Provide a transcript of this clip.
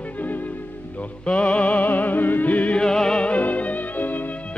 Nostalgia.